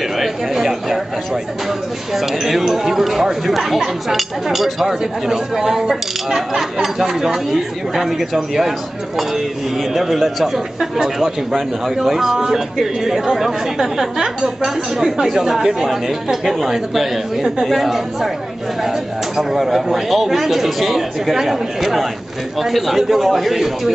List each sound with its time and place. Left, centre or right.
0.2 s a sound: centre
2.1 s speech: centre
9.9 s speech: centre